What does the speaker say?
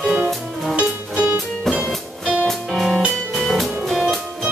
(no speech)